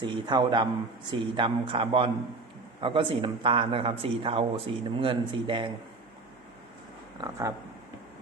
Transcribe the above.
สีเทาดำสีดำคาร์บอน แล้วก็สีน้ำตาลนะครับ สีเทา สีน้ำเงิน สีแดง นะครับ